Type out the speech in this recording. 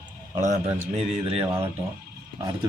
அவ்வளோதான் ஃப்ரெண்ட்ஸ், மீதி இதுலேயே வாழட்டும். அடுத்து.